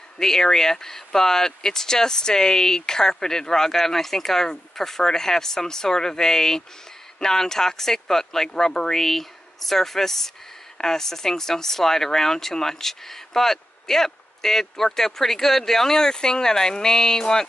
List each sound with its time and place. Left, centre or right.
0.2 s speech: centre
9.0 s speech: centre